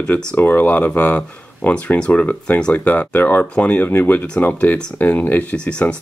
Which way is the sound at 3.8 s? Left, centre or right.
Left.